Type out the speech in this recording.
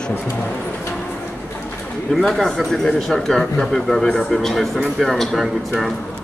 Հիմնական խնդիրների շարքը հատկապես դա վերաբերում է սննդի անվտանգության,